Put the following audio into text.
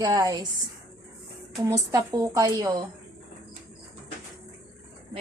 Guys, kumusta po kayo?